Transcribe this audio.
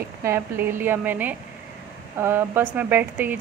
एक नैप ले लिया मैंने। बस में बैठते ही।